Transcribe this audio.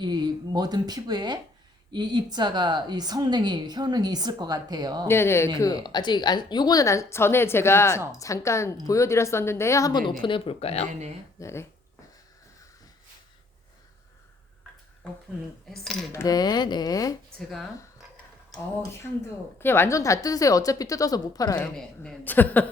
이 모든 피부에 이 입자가 이 성능이 효능이 있을 것 같아요. 네네. 그 아직 안, 요거는 전에 제가 그렇죠. 잠깐 보여드렸었는데요. 한번 네네. 오픈해 볼까요? 네네. 네네. 오픈했습니다. 네, 네. 제가 향도 그냥 완전 다 뜯으세요. 어차피 뜯어서 못 팔아요. 네네. 네네.